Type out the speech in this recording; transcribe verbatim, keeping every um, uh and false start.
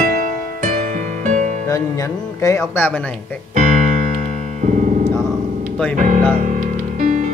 Rồi nhấn cái octave bên này, cái đó, tùy mình đó.